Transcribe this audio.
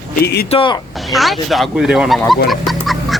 ઈ તો એનાથી તો આગું જ રહેવાનું, આગો રે.